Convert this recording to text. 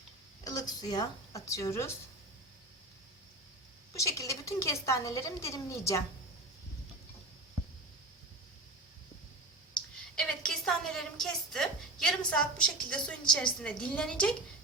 Ilık suya atıyoruz. Bu şekilde bütün kestanelerimi dilimleyeceğim. Evet, kestanelerimi kestim. Yarım saat bu şekilde suyun içerisinde dinlenecek.